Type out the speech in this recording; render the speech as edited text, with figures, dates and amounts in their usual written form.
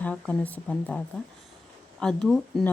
ಕನಸು ಬಂದಾಗ ಅದು.